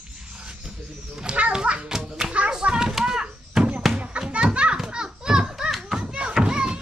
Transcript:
Hawa. Hawa.